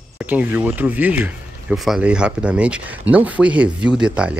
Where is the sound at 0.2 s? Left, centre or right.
Centre.